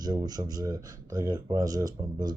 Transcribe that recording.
Uczą, że tak jak pan, że jest pan bez.